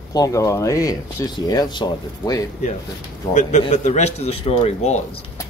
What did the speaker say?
Longer on air. It's just the outside that's wet. Yeah. But the rest of the story was.